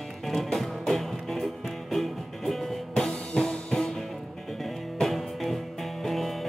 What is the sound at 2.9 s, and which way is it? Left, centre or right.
Music, centre.